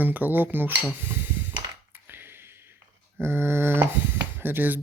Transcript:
Лопнувша. Різьб.